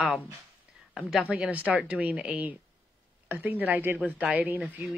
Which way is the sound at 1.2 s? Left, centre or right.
Centre.